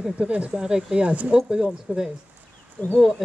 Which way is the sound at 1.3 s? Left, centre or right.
Right.